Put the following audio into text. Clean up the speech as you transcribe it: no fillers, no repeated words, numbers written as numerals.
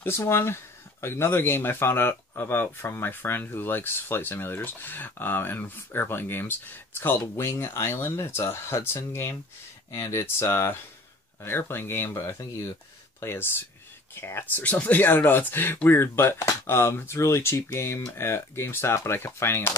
This one, another game I found out about from my friend who likes flight simulators and airplane games. It's called Wing Island. It's a Hudson game, and it's an airplane game, but I think you play as cats or something. I don't know. It's weird, but it's a really cheap game at GameStop, but I kept finding it.